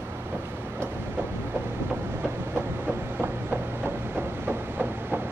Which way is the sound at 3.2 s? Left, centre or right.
Right.